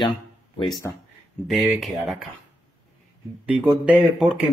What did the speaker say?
Puesta debe quedar acá. Digo debe porque